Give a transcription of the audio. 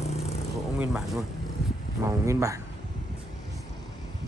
Gỗ nguyên bản luôn, màu nguyên bản.